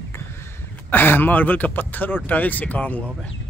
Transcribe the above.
Marble का पत्थर और टाइल से काम हुआ हुआ है।